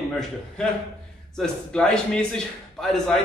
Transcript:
Möchte. Ja? Das heißt, gleichmäßig beide Seiten.